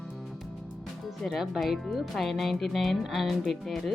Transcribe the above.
చూసారా, బయట 599 అని పెట్టారు.